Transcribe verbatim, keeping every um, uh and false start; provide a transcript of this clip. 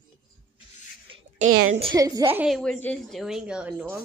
And today we're just doing a normal.